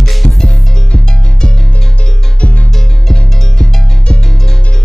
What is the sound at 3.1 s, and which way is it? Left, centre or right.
Music, centre.